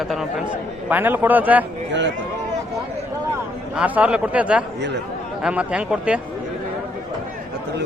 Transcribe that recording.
ನೋಡಿ friends. Final ಕೊಡೋದಜ್ಜ? 6,000 ಕೊಡ್ತೀಯ ಅಜ್ಜ? ಹಾಂ, ಮತ್ತೆ ಹೆಂಗೆ ಕೊಡ್ತೀಯ?